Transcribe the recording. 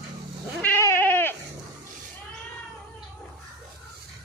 (no speech)